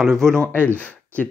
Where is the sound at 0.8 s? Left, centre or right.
Left.